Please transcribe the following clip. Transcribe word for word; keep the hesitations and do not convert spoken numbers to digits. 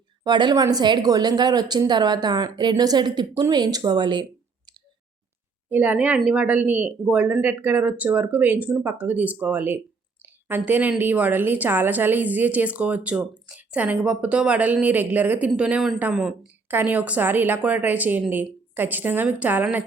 వడలు one side golden colour వచ్చిన తర్వాత రెండో సైడ్ తిప్పుకుని వేయించుకోవాలి. ఇలానే అన్ని వడల్ని golden red colour వచ్చే వరకు వేయించుకుని పక్కకు తీసుకోవాలి. అంతేనండి, ఈ వడల్ని చాలా చాలా ఈజీగా చేసుకోవచ్చు. శనగపప్పుతో వడల్ని రెగ్యులర్గా తింటూనే ఉంటాము, కానీ ఒకసారి ఇలా కూడా ట్రై చేయండి, ఖచ్చితంగా మీకు చాలా నచ్చుతుంది.